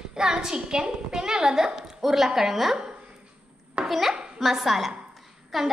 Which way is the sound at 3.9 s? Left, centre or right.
Centre.